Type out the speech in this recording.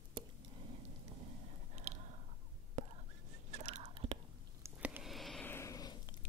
Passare.